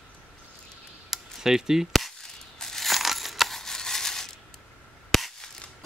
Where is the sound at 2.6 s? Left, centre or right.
Centre.